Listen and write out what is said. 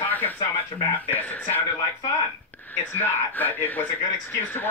Talking so much about this, it sounded like fun. It's not, but it was a good excuse to work.